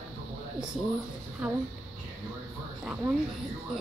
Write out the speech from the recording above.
You see that one? That one.